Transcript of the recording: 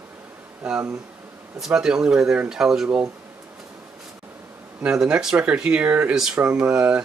That's about the only way they're intelligible. Now the next record here is from